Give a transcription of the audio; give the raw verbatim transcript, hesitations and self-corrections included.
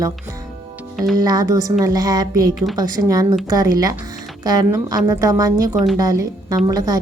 എല്ലാ ദിവസവും നല്ല ഹാപ്പി ആയിരിക്കും. പക്ഷെ ഞാൻ നിൽക്കാറില്ല. കാരണം അന്നത്തെ മഞ്ഞ് കൊണ്ടാൽ നമ്മളെ.